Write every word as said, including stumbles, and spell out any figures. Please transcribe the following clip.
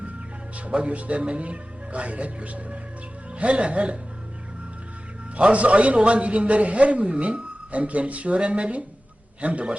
Çaba göstermeli, gayret göstermelidir. Hele hele farz-ı ayın olan ilimleri her mümin hem kendisi öğrenmeli hem de başka.